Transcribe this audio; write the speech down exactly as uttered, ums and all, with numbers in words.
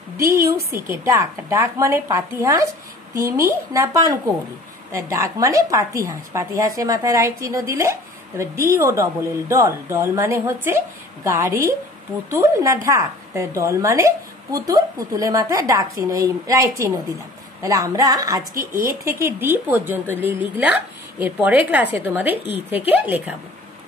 D U C K duck, duck মানে পাতিহাঁস, তিমি না পানকৌড়ি? তাই ডাক মানে পাতিহাঁস, পাতিহাঁসের মাথায় রাইট চিহ্ন দিলে। তবে D O double L doll, doll মানে হচ্ছে গাড়ি, পুতুল না ঢাক? তাহলে ডল মানে পুতুল, পুতুলের মাথায় ডাক চিহ্ন, এই রাইট চিহ্ন দিলাম। তাহলে আমরা আজকে এ থেকে ডি পর্যন্ত লিখলাম, এর পরের ক্লাসে তোমাদের ই থেকে লেখাবো।